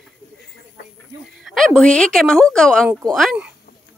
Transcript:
Ay, buhi kay mahugaw ang kuan.